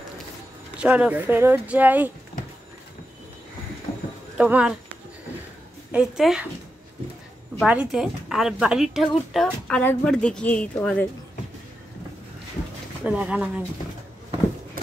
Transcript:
চলো ফেরত যাই তোমার এইতে বাড়িতে। আর বাড়ির ঠাকুরটা আর একবার দেখিয়ে দিই তোমাদের, দেখানো হয়নি।